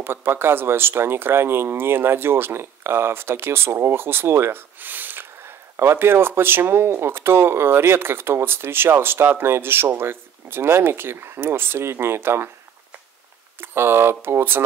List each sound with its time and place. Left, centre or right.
0.0 s speech: right
13.6 s speech: right